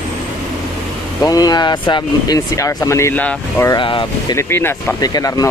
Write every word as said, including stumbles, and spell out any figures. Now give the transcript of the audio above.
Kung uh, sa N C R sa Manila or uh, Pilipinas particular, no.